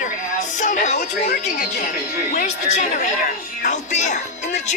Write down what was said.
Somehow it's working again. Where's the generator? Out there, in the